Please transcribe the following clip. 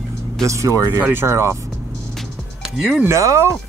This fuel right here. How do you turn it off? You know?